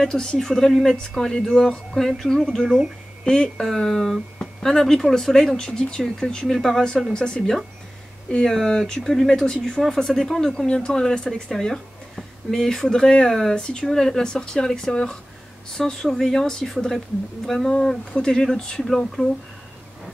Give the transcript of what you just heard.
Aussi, il faudrait lui mettre quand elle est dehors quand même toujours de l'eau et un abri pour le soleil. Donc tu dis que tu mets le parasol, donc ça c'est bien. Et tu peux lui mettre aussi du foin, enfin ça dépend de combien de temps elle reste à l'extérieur. Mais il faudrait, si tu veux la sortir à l'extérieur sans surveillance, il faudrait vraiment protéger le dessus de l'enclos.